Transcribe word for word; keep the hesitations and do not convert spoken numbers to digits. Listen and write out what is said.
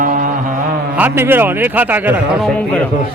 હાથ નહીં ફેરવવાનો, એક હાથ આગળ રાખવાનો, આમ આમ કરો.